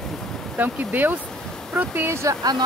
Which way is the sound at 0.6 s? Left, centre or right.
Right.